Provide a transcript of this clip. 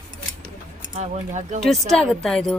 ಒಂದು ಹಗ್ಗ. ಟ್ವಿಸ್ಟ್ ಆಗುತ್ತಾ ಇದು?